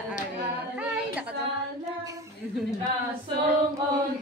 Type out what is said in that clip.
Hai, dakatbo.